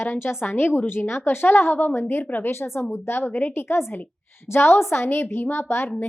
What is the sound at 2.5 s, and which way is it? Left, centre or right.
A woman's voice, left.